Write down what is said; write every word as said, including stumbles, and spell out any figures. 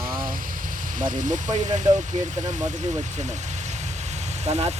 మరి ముప్పై రెండవ కీర్తన మొదటి వచనం. తన.